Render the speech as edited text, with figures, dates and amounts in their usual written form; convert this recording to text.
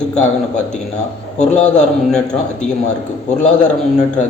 எதுக்காகன்னு பார்த்தீங்கன்னா பொருளாதார முன்னேற்றம் அதிகமாக இருக்குது. பொருளாதார முன்னேற்றம்.